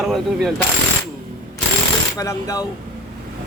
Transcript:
Araw na ito pinagtaan. Pa lang daw.